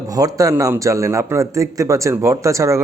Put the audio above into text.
ভর্তার নাম জানলেন। আপনারা দেখতে পাচ্ছেন ভর্তা ছাড়া।